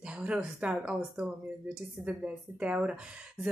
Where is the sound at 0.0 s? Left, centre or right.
Centre.